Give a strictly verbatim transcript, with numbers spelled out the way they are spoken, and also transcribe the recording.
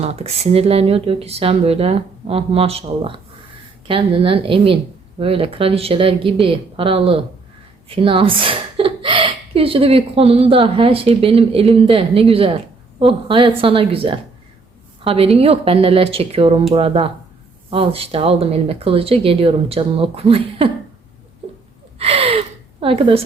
Artık sinirleniyor. Diyor ki sen böyle ah maşallah kendinden emin, böyle kraliçeler gibi paralı, finans güçlü bir konumda, her şey benim elimde, ne güzel. Oh, hayat sana güzel. Haberin yok ben neler çekiyorum burada. Al işte, aldım elime kılıcı, geliyorum canını okumaya. Arkadaşlar.